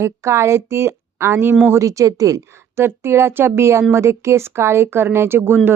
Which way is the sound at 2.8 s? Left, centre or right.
Right.